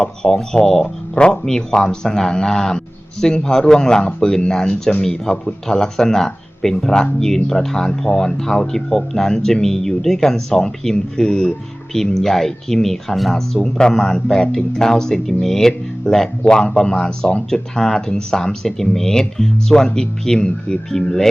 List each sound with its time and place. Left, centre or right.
0.0 s speech: centre; by 5.0 s left
5.3 s speech: centre